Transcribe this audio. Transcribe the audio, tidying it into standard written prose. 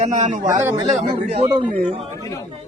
రిపోర్టర్ని.